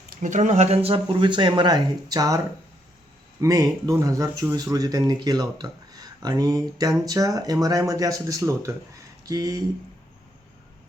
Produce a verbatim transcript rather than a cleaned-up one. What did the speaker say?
मित्रांनो, हा त्यांचा पूर्वीचा M R I आहे. चार मे दोन हजार चोवीस रोजी त्यांनी केला होता आणि त्यांच्या एम आर आयमध्ये असं दिसलं होतं की.